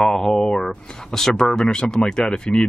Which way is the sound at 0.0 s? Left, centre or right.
Centre.